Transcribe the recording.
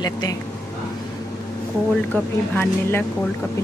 लेते हैं। Cold coffee, vanilla cold coffee.